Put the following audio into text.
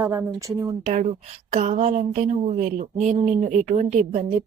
అలా నుంచుని ఉంటాడు. కావాలంటే నువ్వు వెళ్ళు, నేను నిన్ను ఎటువంటి ఇబ్బంది.